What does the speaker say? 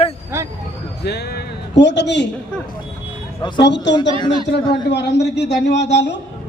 కూటమి ప్రభుత్వం తరఫున వచ్చినటువంటి వారందరికీ ధన్యవాదాలు.